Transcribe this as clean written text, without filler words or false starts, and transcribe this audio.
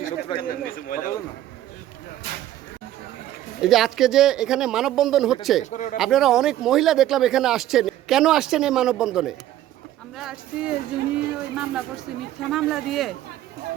এই যে আজকে যে এখানে মানববন্ধন হচ্ছে, আপনারা অনেক মহিলা দেখলাম এখানে আসছেন, কেন আসছেন এই মানববন্ধনে? আমরা আসছি এই জন্যই, ওই মামলা করছি মিথ্যা মামলা দিয়ে।